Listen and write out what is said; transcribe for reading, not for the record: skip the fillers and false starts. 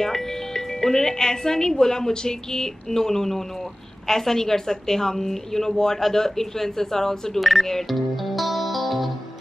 उन्होंने ऐसा नहीं बोला मुझे कि no no no no, ऐसा नहीं कर सकते हम, you know what, other influencers are also doing it.